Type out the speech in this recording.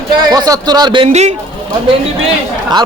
75। আর ভেন্ডি? আর।